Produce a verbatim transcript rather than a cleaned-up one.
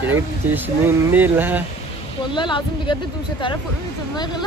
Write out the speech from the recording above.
شربتش من نيلها. والله العظيم بجد انتوا مش هتعرفوا قيمة المية غير.